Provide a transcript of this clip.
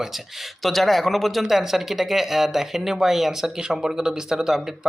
হয়েছে। তো যারা এখনও পর্যন্ত অ্যান্সার কিটাকে দেখেননি বা এই অ্যান্সার কি সম্পর্কিত বিস্তারিত আপডেট।